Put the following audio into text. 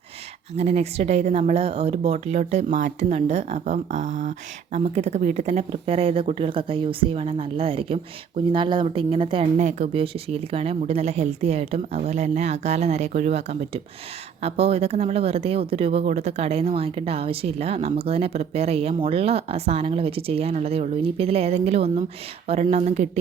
അങ്ങനെ next day ഇത് നമ്മൾ ഒരു ബോട്ടിലോട്ട് മാറ്റുന്നുണ്ട്. അപ്പം നമുക്കിതൊക്കെ വീട്ടിൽ തന്നെ പ്രിപ്പയർ ചെയ്ത് കുട്ടികൾക്കൊക്കെ യൂസ് ചെയ്യുവാണെങ്കിൽ നല്ലതായിരിക്കും. കുഞ്ഞുനാളിൽ തൊട്ട് ഇങ്ങനത്തെ എണ്ണയൊക്കെ ഉപയോഗിച്ച് ശീലിക്കുവാണെങ്കിൽ മുടി നല്ല ഹെൽത്തി ആയിട്ടും അതുപോലെ തന്നെ അകാല നരയൊക്കെ ഒഴിവാക്കാൻ പറ്റും. അപ്പോൾ ഇതൊക്കെ നമ്മൾ വെറുതെ ഒത്തിരി രൂപ കൊടുത്ത് കടയിൽ നിന്ന് വാങ്ങിക്കേണ്ട ആവശ്യമില്ല. നമുക്ക് തന്നെ പ്രിപ്പയർ ചെയ്യാം. ഉള്ള സാധനങ്ങൾ വെച്ച് ചെയ്യാനുള്ളതേ ഉള്ളൂ. ഇനിയിപ്പോൾ ഇതിലേതെങ്കിലും ഒന്നും ഒരെണ്ണം ഒന്നും കിട്ടി.